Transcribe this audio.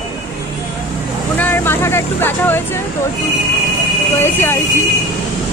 ওনার মাথাটা একটু ব্যথা হয়েছে, তো একটু হয়েছে আর কি।